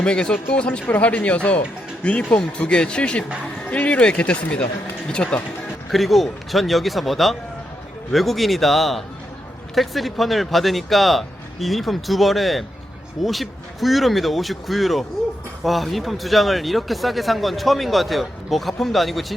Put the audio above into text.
금액에서 또 30% 할인이어서 유니폼 두 개 71유로에 get했습니다. 미쳤다. 그리고 전 여기서 뭐다? 외국인이다. Tax refund를 받으니까 이 유니폼 두 벌에 59유로입니다. 59유로. 와, 유니폼 두 장을 이렇게 싸게 산 건 처음인 것 같아요. 뭐 가품도 아니고.